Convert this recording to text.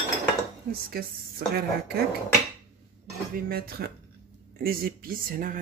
نص كاس صغير هكاك. Je vais mettre les épices. هنا.